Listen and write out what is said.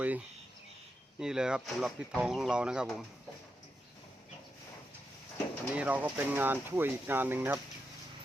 นี่เลยครับสำหรับทิศทองของเรานะครับผม วันนี้เราก็เป็นงานช่วยอีกงานหนึ่งนะครับ